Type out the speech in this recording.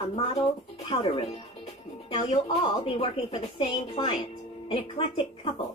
A model powder room. Now, you'll all be working for the same client, an eclectic couple.